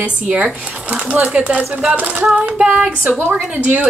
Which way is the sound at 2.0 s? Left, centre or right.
Right.